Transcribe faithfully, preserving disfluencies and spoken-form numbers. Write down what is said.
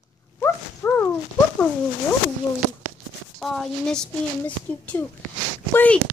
Oh, you missed me. I missed you too. Wait!